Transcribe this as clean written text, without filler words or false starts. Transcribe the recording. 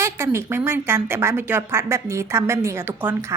กกันนิกไม่เหมือนกัน แต่บ้านพี่จอยผัดแบบนี้ทำแบบนี้ค่ะทุกคนค่ะ